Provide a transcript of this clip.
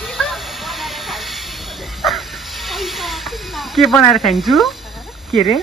के बनाएर फ्याँक्छु के रे?